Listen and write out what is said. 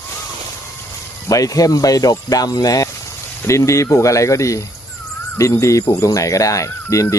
ใบเข้มใบดกดำนะ ดินดีปลูกอะไรก็ดี ดินดีปลูกตรงไหนก็ได้ ดินดี